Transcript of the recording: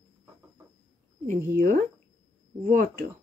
And here water.